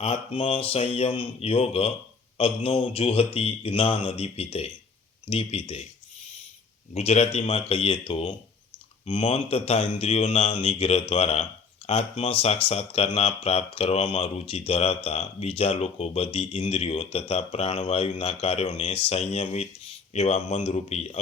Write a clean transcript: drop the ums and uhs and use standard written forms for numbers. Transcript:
આત્મસંયમ યોગ અગ્નૌ જુહતિ જ્ઞાન દીપિતે દીપિતે. ગુજરાતીમાં કહીએ તો મન તથા ઇન્દ્રિયોના નિગ્રહ દ્વારા આત્મ સાક્ષાત્કારના પ્રાપ્ત કરવામાં રુચિ ધરાવતા બીજા લોકો બધી ઇન્દ્રિયો તથા પ્રાણવાયુના કાર્યોને સંયમિત એવા મનરૂપી.